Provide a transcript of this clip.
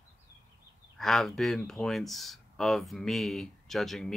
have been points of me judging me.